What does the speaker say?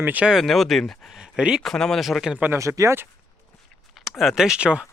Помічаю не один рік, вона в мене ж років, напевно, вже 5. Те, що